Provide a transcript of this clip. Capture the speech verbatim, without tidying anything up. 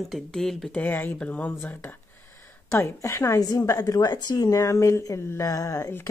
الديل بتاعي بالمنظر ده. طيب إحنا عايزين بقى دلوقتي نعمل.